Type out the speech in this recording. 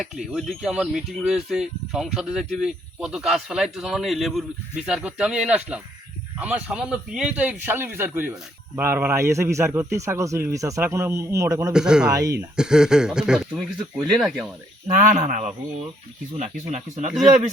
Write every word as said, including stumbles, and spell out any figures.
দেখলি ওইদিকে আমার মিটিং রয়েছে, সংসদে যেতে হবে, কত কাজ ফেলাইতে মানে এই লেবুর বিচার করতে আমি এনে আসলাম। আমার সামান্য পিয়েই তো এই শালির বিচার করি বেড়াই। বারবার আইএসে বিচার করতে, ছাগল চুরির বিচার ছাড়া কোনো মোটে কোনো বিচার পাই না। অতঃপর তুমি কিছু কইলে নাকি আমারে? না না না বাবু, কিছু না, কিছু না, কিছু না, তুমি।